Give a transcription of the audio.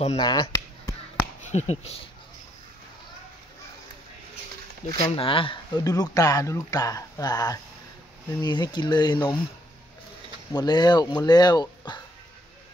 ความหนา ดูความหนาดูลูกตาดูลูกตา ไม่มีให้กินเลยนม หมดแล้วหมดแล้ว